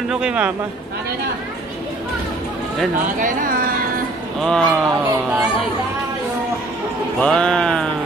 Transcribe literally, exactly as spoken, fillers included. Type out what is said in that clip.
Ano kay mama? Tagay na. Ayan oh. Tagay na. Oh. Tagay tayo. Wow.